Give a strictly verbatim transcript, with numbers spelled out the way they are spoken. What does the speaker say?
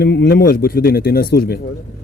Не, не можеш бути людиною, ти на службі.